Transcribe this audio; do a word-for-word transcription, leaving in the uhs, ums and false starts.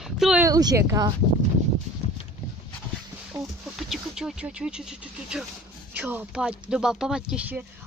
Który ucieka. O, o, cio, cio, cio, cio, cio, cio, cio, cio, cio, patrz, dobra, popatrzcie się.